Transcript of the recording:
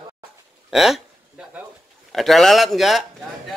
Eh? Ada lalat enggak?